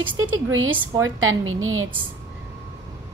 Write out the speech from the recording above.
60 degrees for 10 minutes.